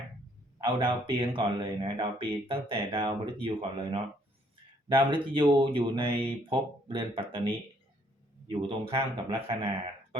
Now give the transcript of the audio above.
เอาดาวปีกันก่อนเลยนะ ดาวปีตั้งแต่ดาวมฤตยูก่อนเลยเนาะ ดาวมฤตยูอยู่ในภพเรือนปัตตนิ อยู่ตรงข้ามกับลัคนาก็